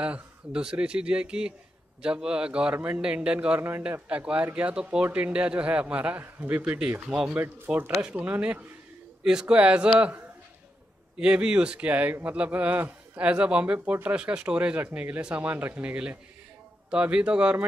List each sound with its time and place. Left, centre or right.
0.0 s a man's voice: centre
9.2 s a man's voice: centre